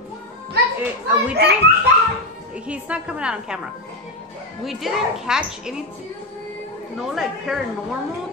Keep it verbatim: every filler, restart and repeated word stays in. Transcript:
It, uh, we didn't, he's not coming out on camera. We didn't catch anything, no like paranormal.